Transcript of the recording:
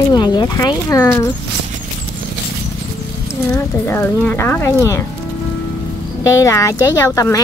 Cả nhà dễ thấy hơn. Đó, từ từ nha, đó cả nhà. Đây là trái dâu tằm.